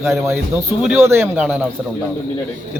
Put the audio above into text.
മനോഹരമായിരുന്നു. സൂര്യോദയം കാണാൻ അവസരം ഉണ്ടാകും.